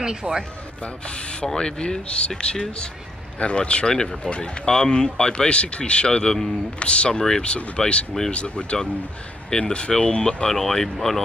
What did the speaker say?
Me for? About 5 years, 6 years. How do I train everybody? I basically show them summary of sort of the basic moves that were done in the film, and I